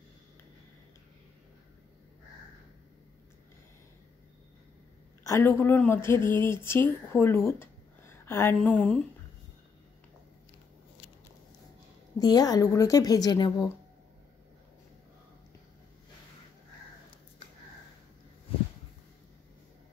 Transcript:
আলুগুলোর মধ্যে দিয়ে দিচ্ছি হলুদ আর নুন দিয়ে আলুগুলোকে ভেজে নেব।